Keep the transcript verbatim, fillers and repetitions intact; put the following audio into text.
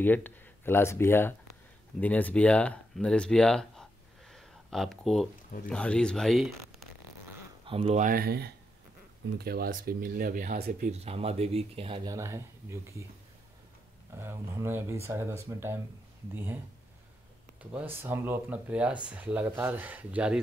Gate Kailash भैया, दिनेश भैया, नरेश भैया, आपको हरीश भाई, हम लोग आए हैं उनके आवास पे मिलने। अब यहाँ से फिर रामा देवी के यहाँ जाना है, जो कि उन्होंने अभी साढ़े दस में टाइम दी है। तो बस हम लोग अपना प्रयास लगातार जारी।